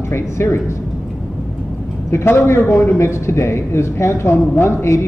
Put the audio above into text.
Series. The color we are going to mix today is Pantone 180.